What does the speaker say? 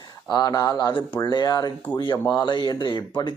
ஆனால் அது பிள்ளையாருக்குரிய மாலை என்று எப்படி